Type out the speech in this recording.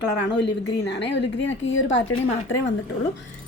കളറാണ്, olive green ആണ്. Olive green ഒക്കെ ഈ ഒരു പാറ്റേണിൽ മാത്രമേ വന്നിട്ടുള്ളൂ.